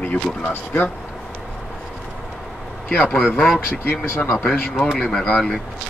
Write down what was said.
Η Γιουγκοπλάστικα. Και από εδώ ξεκίνησαν να παίζουν όλοι οι μεγάλοι.